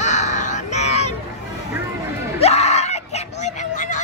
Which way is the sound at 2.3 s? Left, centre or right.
Centre.